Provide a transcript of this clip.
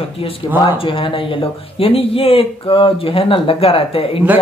होती है, उसके बाद जो है ना ये लोग, यानी ये एक जो है ना लगा रहता है।